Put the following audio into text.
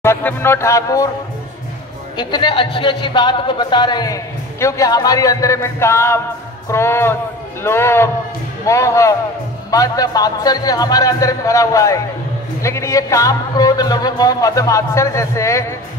भक्ति विनोद ठाकुर इतने अच्छी अच्छी बात को बता रहे हैं, क्योंकि हमारे अंदर में काम, क्रोध, लोभ, मोह, मद, मात्सर्य हमारे अंदर में भरा हुआ है। लेकिन ये काम, क्रोध, लोभ, मोह, मद, मात्सर्य जैसे।